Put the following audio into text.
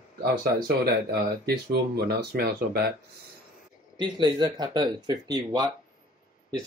outside so that this room will not smell so bad. This laser cutter is 50 watt. It's